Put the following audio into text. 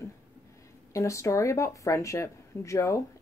In a story about friendship, Joe